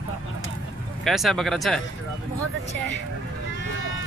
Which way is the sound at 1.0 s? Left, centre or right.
Centre.